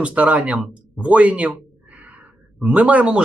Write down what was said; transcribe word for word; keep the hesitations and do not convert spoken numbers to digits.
Старанням воїнів ми маємо.